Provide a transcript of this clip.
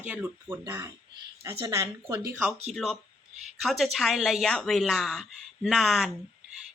จะหลุดพ้นได้ นะฉะนั้นคนที่เขาคิดลบ เขาจะใช้ระยะเวลานาน